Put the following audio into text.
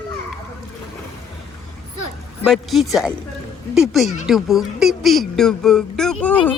बदकी चाल, डिपिक डुबुक डिपिक डुबुक डुबुक.